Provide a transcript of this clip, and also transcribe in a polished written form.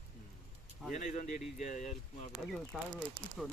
ಏನೋ ಇದೊಂದು ಎಡಿ ಹೆಲ್ಪ್ ಮಾಡ್ಬಿಡಿ. ಅದು ಇತ್ತು.